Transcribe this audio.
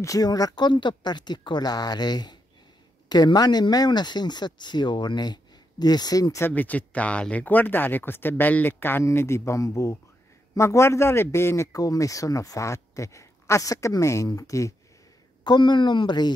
Oggi un racconto particolare che emana in me una sensazione di essenza vegetale. Guardare queste belle canne di bambù, ma guardare bene come sono fatte, a segmenti, come un.